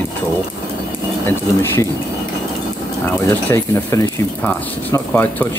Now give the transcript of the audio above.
Tool into the machine. And we're just taking a finishing pass. It's not quite touching.